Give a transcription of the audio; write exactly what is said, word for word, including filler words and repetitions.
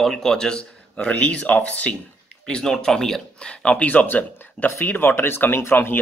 Causes release of steam. Please note from here. Now please observe, the feed water is coming from here.